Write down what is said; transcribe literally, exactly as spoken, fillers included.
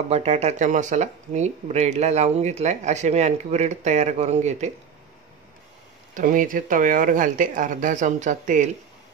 बटाट्याचा मसाला मी ब्रेडला लावून घेतला आहे. असे मी आणखी ब्रेड तयार करून घेते. तर मी इथे तव्यावर घालते अर्धा चमचा तेल.